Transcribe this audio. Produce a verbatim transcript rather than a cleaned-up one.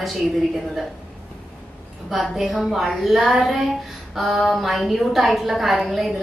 ചെയ്തിരിക്കുന്നത്. അപ്പൊ അദ്ദേഹം വളരെ മൈന്യൂട്ട് ആയിട്ടുള്ള കാര്യങ്ങളെ ഇതിൽ.